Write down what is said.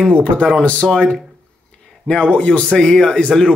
We'll put that on the side. Now what you'll see here is a little